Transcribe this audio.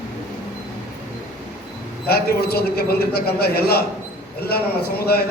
ಜಾತ್ರೆ ಉಳಿಸೋದಕ್ಕೆ ಬಂದಿರತಕ್ಕಂಥ ಎಲ್ಲ ಎಲ್ಲ ನನ್ನ ಸಮುದಾಯದ.